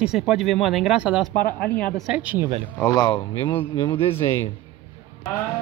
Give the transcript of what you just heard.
Você pode ver, mano, é engraçado, elas param alinhadas certinho, velho. Olha lá, ó, mesmo desenho.